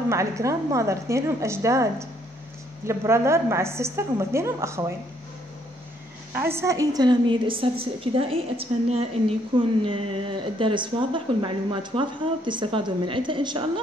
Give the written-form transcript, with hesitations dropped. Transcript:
مع ال grandmother اثنينهم أجداد. ال brother مع ال sister هم اثنينهم أخوين. أعزائي تلاميذ السادس الابتدائي، أتمنى أن يكون الدرس واضح والمعلومات واضحة وتستفادوا من عندها إن شاء الله.